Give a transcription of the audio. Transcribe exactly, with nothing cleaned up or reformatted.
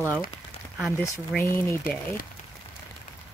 On this rainy day.